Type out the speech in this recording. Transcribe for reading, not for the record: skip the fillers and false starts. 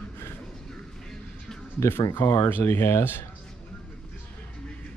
Different cars that he has.